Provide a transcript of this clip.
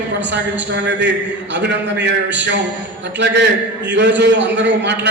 కొనసాగించడం అనేది అభినందనీయ విషయం. అట్లాగే ఈరోజు అందరూ.